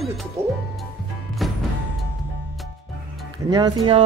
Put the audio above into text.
유튜버? 안녕하세요.